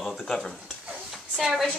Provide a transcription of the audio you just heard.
Of the government. Sarah, raise your